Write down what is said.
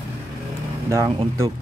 Dan untuk